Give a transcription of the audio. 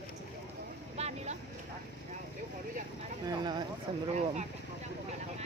บ้านนี้เหรอ น้อยๆสำรวม